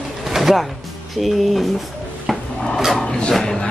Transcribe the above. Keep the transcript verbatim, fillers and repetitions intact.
Zion. Cheese.